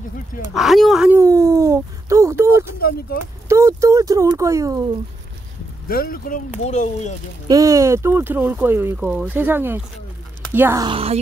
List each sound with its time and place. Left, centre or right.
0.6 s speech: centre
2.8 s speech: left
3.4 s speech: centre
5.9 s speech: left
7.4 s speech: centre